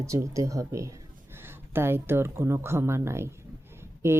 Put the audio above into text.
ঝুলতে হবে। তাই তোর কোনো ক্ষমা নাই। এই।